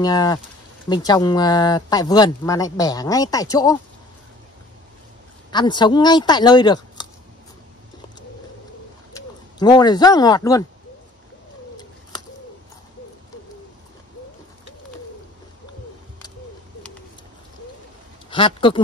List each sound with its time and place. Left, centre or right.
0.0 s speech: centre
5.5 s speech: centre
9.1 s speech: centre
18.3 s speech: centre